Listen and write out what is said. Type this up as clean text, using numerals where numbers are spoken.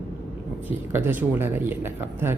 โอเค ก็จะโชว์รายละเอียดนะครับ ถ้า